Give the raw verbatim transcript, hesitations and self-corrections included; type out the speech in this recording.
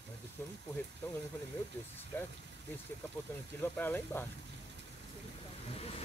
Mas desceu num porrete tão grande, eu falei, meu Deus, se esse cara descer capotando aqui, ele vai parar lá embaixo.